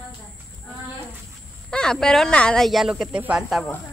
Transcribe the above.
Ah, pero nada, ya lo que te falta vos.